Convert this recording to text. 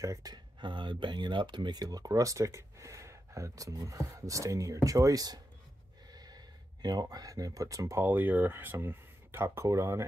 Bang it up to make it look rustic. Add some the stain of your choice, you know, and then put some poly or some top coat on it.